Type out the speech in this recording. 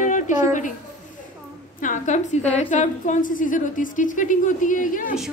और tissue cutting. हाँ, curved scissor है। कर्व्ड कौन सी सीजर होती है? स्टिच कटिंग होती है या?